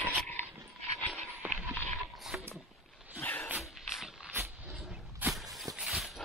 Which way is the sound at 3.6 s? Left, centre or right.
Centre.